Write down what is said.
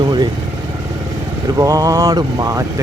ഒരുപാട് മാറ്റം.